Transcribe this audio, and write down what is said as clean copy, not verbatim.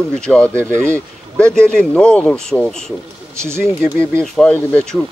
Mücadeleyi bedeli ne olursa olsun sizin gibi bir faili meçhul.